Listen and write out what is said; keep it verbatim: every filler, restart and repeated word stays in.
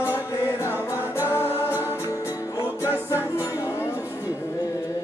तेरा वादा वो कसम।